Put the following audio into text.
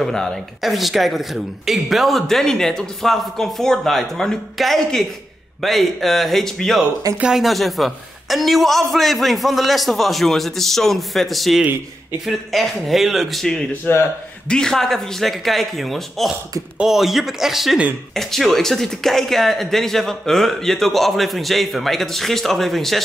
Over nadenken. Eventjes kijken wat ik ga doen. Ik belde Danny net om te vragen of ik kon Fortnite. Maar nu kijk ik bij HBO. En kijk nou eens even. Een nieuwe aflevering van The Last of Us, jongens. Het is zo'n vette serie. Ik vind het echt een hele leuke serie. Dus die ga ik eventjes lekker kijken, jongens. Oh, hier heb ik echt zin in. Echt chill. Ik zat hier te kijken en Danny zei van: je hebt ook al aflevering 7. Maar ik had dus gisteren aflevering 6.